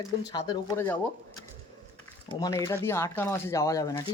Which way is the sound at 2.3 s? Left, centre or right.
Centre.